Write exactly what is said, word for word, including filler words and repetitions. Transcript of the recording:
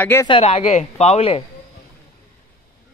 आगे सर, आगे फाउल है।